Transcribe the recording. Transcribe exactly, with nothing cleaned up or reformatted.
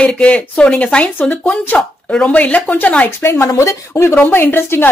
இருக்கு. சோ நீங்க சயின்ஸ் வந்து கொஞ்சம், ரொம்ப இல்ல, கொஞ்சம் நான் எக்ஸ்பிளைன் பண்ணும்போது உங்களுக்கு ரொம்ப இன்ட்ரெஸ்டிங்கா.